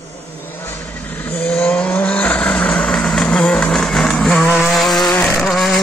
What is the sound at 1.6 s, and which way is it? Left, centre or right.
Vehicle, left.